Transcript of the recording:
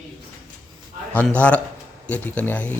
अंधार या ठिकाणी आहे.